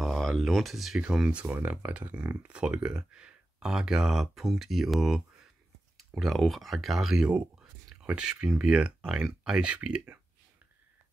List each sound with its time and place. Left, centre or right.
0.0 s speech: centre
0.9 s speech: centre
1.4 s speech: right